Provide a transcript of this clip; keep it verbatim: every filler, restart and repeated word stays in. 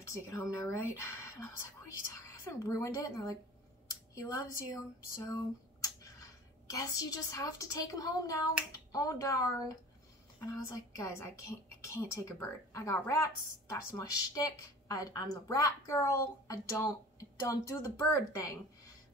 To take it home now, right? And I was like, what are you talking about? I haven't ruined it. And they're like, he loves you, so guess you just have to take him home now. Oh, darn. And I was like, guys, I can't, I can't take a bird. I got rats. That's my shtick. I, I'm the rat girl. I don't, I don't do the bird thing.